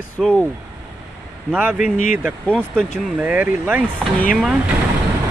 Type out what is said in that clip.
Sou na Avenida Constantino Nery, lá em cima.